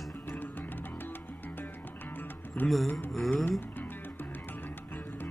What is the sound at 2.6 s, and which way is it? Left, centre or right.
Music, left.